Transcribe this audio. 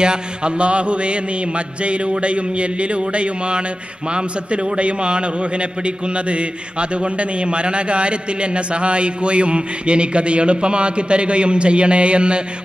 അള്ളാഹുവേ, നീ മജ്ജയിലൂടെയും എല്ലിലൂടെയുമാണ് മാംസത്തിലൂടെയുമാണ് റൂഹിനെ പിടിക്കുന്നത്. അതുകൊണ്ട് നീ മരണകാര്യത്തിൽ എന്നെ സഹായിക്കുകയും എനിക്കത് എളുപ്പമാക്കി തരികയും ചെയ്യണേ എന്ന്.